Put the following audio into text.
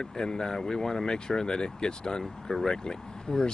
And we want to make sure that it gets done correctly. We're